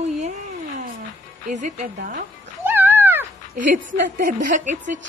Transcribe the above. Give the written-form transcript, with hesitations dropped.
Yeah. Is it a duck? Yeah. It's not a duck, it's a